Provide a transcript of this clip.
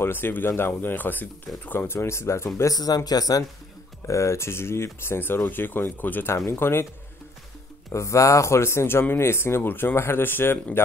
خلاصه یه ویدیو در مورد این خواستید تو کامنت بنویسید براتون بسازم که اصلا چجوری sense رو okay کنید، کجا تمرین کنید. و خلاصه اینجا می‌بینید skin بروکلین برداشته. در.